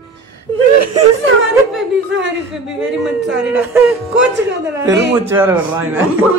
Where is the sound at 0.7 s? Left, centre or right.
Right.